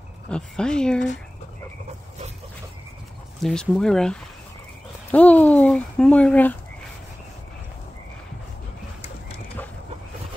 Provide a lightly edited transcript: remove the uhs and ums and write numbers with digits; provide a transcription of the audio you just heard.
A fire. There's Moira. Oh, Moira.